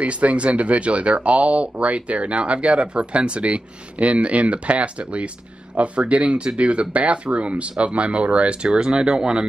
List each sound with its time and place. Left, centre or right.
0.0 s speech: right
8.6 s speech: right